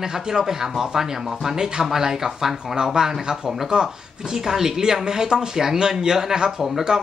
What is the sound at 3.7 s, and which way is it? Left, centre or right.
Speech, right.